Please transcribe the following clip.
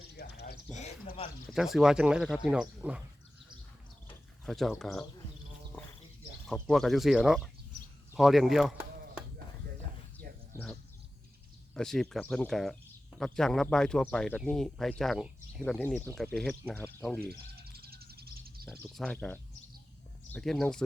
จังสิว่าจังไหนนะครับ พี่น้องเนาะ เขาเจ้าก็ ครอบครัวกับจังซี่อะเนาะ พอเลี้ยงเดียว นะครับ อาชีพกับเพิ่นก็รับจ้างรับบายทั่วไปแต่มีไผจ้างเฮ็ดนั่นเฮ็ดนี่เพิ่นก็ไปเฮ็ดนะครับท้องดี นะลูกชายก็ ไปเรียนหนังสือ